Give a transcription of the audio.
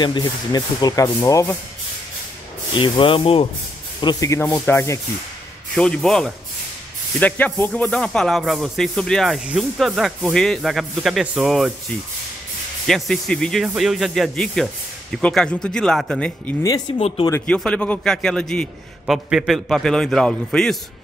De revestimento foi colocado nova. E vamos prosseguir na montagem aqui. Show de bola? E daqui a pouco eu vou dar uma palavra para vocês sobre a junta da correia do cabeçote. Quem assiste esse vídeo, eu já dei a dica de colocar junta de lata, né? E nesse motor aqui eu falei para colocar aquela de papelão hidráulico, não foi isso?